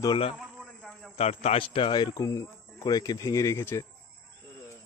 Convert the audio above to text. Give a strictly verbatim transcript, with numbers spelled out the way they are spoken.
দোলা তার তাজটা এরকম করে কে ভেঙে রেখেছে।